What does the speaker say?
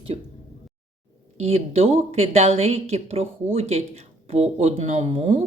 І доки далекі проходять по одному.